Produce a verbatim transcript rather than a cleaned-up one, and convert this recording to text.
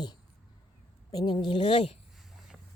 เป็นอย่างนี้เลย